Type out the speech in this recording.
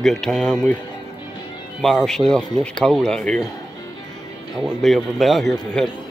Good time. We by ourselves, and it's cold out here. I wouldn't be able to be out here if it had.